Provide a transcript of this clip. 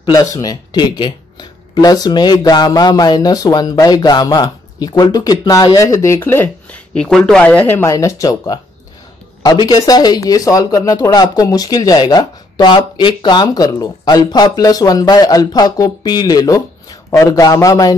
Plus में, ठीक है, प्लस में gamma minus 1 by gamma equal to कितना आया है देख ले, इक्वल टू आया है माइनस चौका। अभी कैसा है ये सॉल्व करना थोड़ा आपको मुश्किल जाएगा, तो आप एक काम कर लो, alpha plus 1 by alpha को p ले लो और गामा।